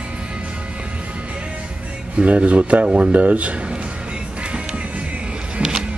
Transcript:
And that is what that one does.